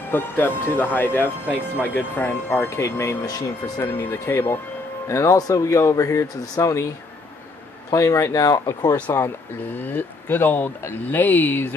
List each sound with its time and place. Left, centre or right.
0.1 s speech: left
3.3 s speech: left
4.1 s speech: left
7.9 s speech: left
9.8 s speech: left